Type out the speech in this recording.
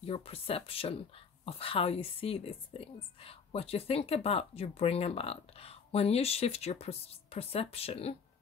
Your perception of how you see these things. What you think about, you bring about. When you shift your perception,